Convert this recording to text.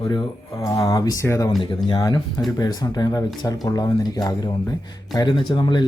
ഒരു ആവശ്യകത വന്നിരിക്കുന്നത്. ഞാനും ഒരു പേഴ്സണൽ ട്രെയിനറെ വെച്ചാൽ കൊള്ളാമെന്ന് എനിക്ക് ആഗ്രഹമുണ്ട്. കാര്യം എന്ന് വെച്ചാൽ നമ്മൾ